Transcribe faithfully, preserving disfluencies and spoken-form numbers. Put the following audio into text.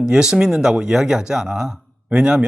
예수 믿는다고 이야기하지 않아. 왜냐하면